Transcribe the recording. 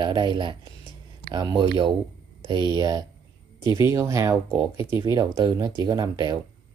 Ở đây là 10 vụ thì chi phí khấu hao của cái chi phí đầu tư nó chỉ có 5 triệu.